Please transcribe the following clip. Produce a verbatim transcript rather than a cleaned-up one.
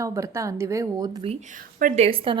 ನಾವು ಬರ್ತಾ ಅಂದಿವೆ ಹೋದ್ವಿ, ಬಟ್ ದೇವಸ್ಥಾನ.